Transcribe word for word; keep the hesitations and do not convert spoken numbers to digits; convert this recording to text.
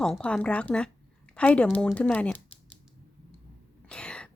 ของความรักนะไพ่ The Moon ขึ้นมาเนี่ย